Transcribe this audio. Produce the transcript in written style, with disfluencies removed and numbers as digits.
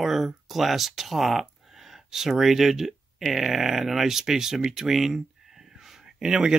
Hourglass top, serrated, and a nice space in between. And then we get